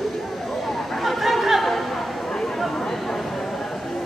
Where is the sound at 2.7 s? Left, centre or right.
Centre.